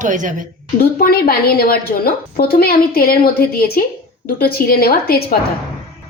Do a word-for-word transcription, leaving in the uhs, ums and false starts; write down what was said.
হয়ে যাবে। দুধ পনির বানিয়ে নেওয়ার জন্য প্রথমে আমি তেলের মধ্যে দিয়েছি দুটো চিড়ে নেওয়া তেজপাতা।